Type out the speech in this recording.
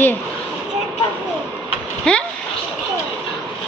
হ্যাঁ।